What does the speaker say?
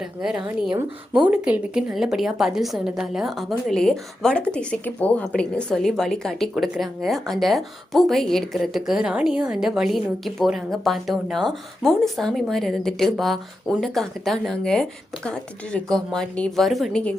ராணியும் 3 கேள்விக்கு நல்லபடியாக பதில் சொன்னதால் அவங்களே வடக்கு திசைக்கு போ அப்படின்னு சொல்லி வழிகாட்டி கொடுக்குறாங்க. அந்த பூவை எடுக்கிறதுக்கு ராணியும் அந்த வழியை நோக்கி போகிறாங்க. பார்த்தோன்னா 3 சாமிமார் இருந்துட்டு, வா உனக்காகத்தான் நாங்கள் காத்துட்டு இருக்கோம்மா, நீ வருவன்னு.